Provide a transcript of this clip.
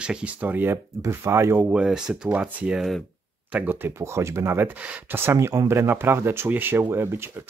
Historie, bywają sytuacje tego typu, choćby nawet. Czasami ombre naprawdę czuje się być.